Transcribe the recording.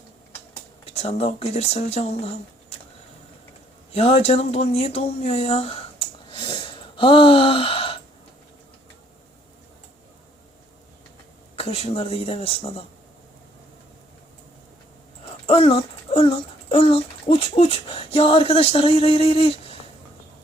Bir tane daha ok gelirse öleceğim Allah'ım. Ya canım niye dolmuyor ya? Ah. Kır şunları da gidemezsin adam. Öl lan, öl lan, öl lan. Uç, uç. Ya arkadaşlar hayır, hayır, hayır, hayır.